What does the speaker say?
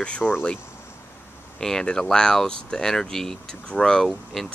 Shortly, and it allows the energy to grow into.